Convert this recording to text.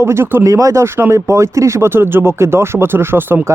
অভিযুক্ত নিমাই দাস নামে 35 বছরের যুবককে 10 বছরের সশ্রম।